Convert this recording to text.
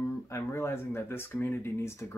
I'm realizing that this community needs to grow.